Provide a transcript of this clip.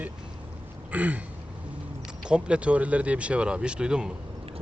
Komple teorileri diye bir şey var abi. Hiç duydun mu?